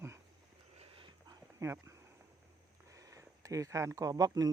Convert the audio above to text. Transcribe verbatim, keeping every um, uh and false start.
นี่ครับ เทคานก่อบล็อกหนึ่ง